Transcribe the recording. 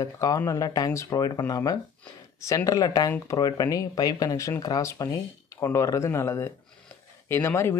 கார்னரில் tanks provide பண்ணாமல் சென்டரில் டேங்க் ப்ரொவைட் பண்ணி pipe connection cross பண்ணி கொண்டு வர்றது நல்லது. இந்த மாதிரி.